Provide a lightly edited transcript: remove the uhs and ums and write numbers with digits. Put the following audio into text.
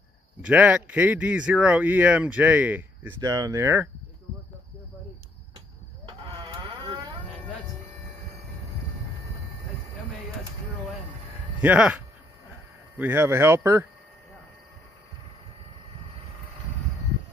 Jack, KD0EMJ is down there. Take a look up there, buddy. And that's MAS0N. Yeah, we have a helper.